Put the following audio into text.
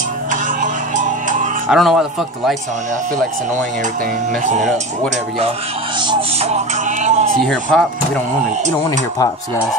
I don't know why the fuck the light's on. I feel like it's annoying everything, messing it up. But whatever, you all. So you hear pop? We don't want to hear pops, guys.